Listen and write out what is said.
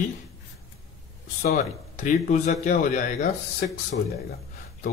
3 2 क्या हो जाएगा, 6 हो जाएगा। तो।